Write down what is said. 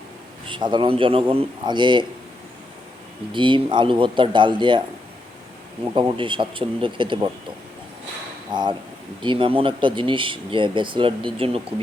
সাধারণ জনগণ আগে ডিম, আলু ভর্তা, ডাল দিয়ে মোটামুটি স্বাচ্ছন্দ্যে খেতে পারত। আর ডিম এমন একটা জিনিস যে ব্যাচেলারদের জন্য খুবই।